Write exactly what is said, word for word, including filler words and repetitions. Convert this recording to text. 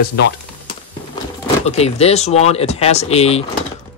Not. Okay, this one, it has a